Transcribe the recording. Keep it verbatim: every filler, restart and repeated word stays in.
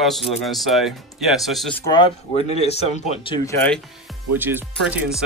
What else was I gonna say? Yeah, so subscribe. We're nearly at seven point two K, which is pretty insane.